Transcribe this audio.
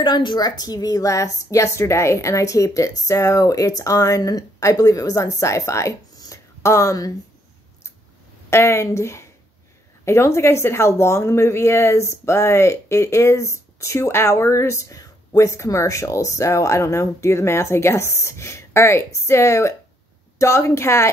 On DirecTV yesterday, and I taped it, so it's on, I believe it was on Syfy. And I don't think I said how long the movie is, but it is 2 hours with commercials, so I don't know, do the math, I guess. All right, so Dog and Cat.